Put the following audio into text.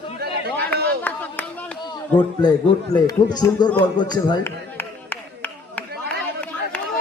Good play, good play, খুব সুন্দর বল করছে ভাই।